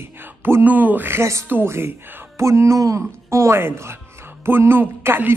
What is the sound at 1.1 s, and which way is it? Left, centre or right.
Speech, right.